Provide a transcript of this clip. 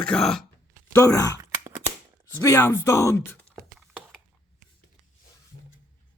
Dobra! Zwijam stąd!